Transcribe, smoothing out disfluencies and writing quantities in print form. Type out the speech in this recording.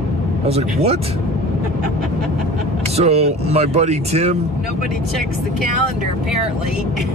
I was like, what? So my buddy Tim. Nobody checks the calendar, apparently.